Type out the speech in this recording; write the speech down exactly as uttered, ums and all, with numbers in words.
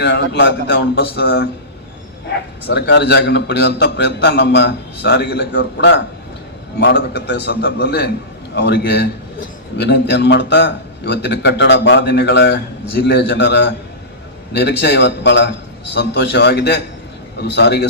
ಅನುಕೂಲ ಆಗ್ತೈತೆ. ಅವ್ನ ಬಸ್ ಸರ್ಕಾರಿ ಜಾಗನ ಪಡೆಯುವಂಥ ಪ್ರಯತ್ನ ನಮ್ಮ ಸಾರಿಗೆ ಇಲಾಖೆಯವರು ಕೂಡ ಮಾಡಬೇಕಂತ ಈ ಸಂದರ್ಭದಲ್ಲಿ ಅವರಿಗೆ ವಿನಂತಿಯನ್ನು ಮಾಡ್ತಾ, ಇವತ್ತಿನ ಕಟ್ಟಡ ಭಾಳ ದಿನಗಳ ಜಿಲ್ಲೆಯ ಜನರ ನಿರೀಕ್ಷೆ ಇವತ್ತು ಭಾಳ ಸಂತೋಷವಾಗಿದೆ. ಅದು ಸಾರಿಗೆ.